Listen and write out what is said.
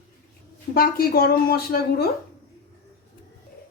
বাকি গরম মশলা গুঁড়ো।